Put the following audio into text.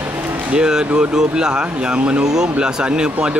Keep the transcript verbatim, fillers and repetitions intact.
Dia dua-dua belah ah, yang menurun belah sana pun ada.